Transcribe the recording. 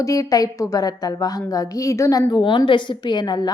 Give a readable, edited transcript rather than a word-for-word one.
Type ಬರುತ್ತಲ್ವ, ಹಾಗಾಗಿ ಇದು ನಂದು ಓನ್ ರೆಸಿಪಿ ಏನಲ್ಲ.